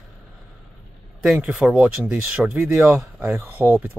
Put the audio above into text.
Thank you for watching this short video. I hope it